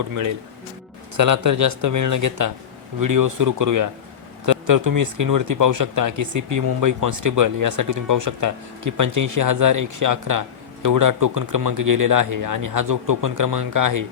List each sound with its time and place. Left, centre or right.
1.1 s speech: right